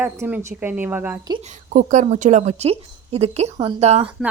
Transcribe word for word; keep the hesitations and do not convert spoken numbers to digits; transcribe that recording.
ಹಸಿಮೆಣ್ಸಿನ್ಕಾಯಿನ ಇವಾಗ ಹಾಕಿ ಕುಕ್ಕರ್ ಮುಚ್ಚಳ ಮುಚ್ಚಿ ಇದಕ್ಕೆ ಒಂದು.